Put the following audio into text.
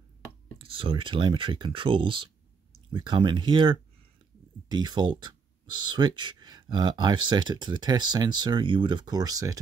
Sorry, telemetry controls. We come in here, default switch. I've set it to the test sensor. You would of course set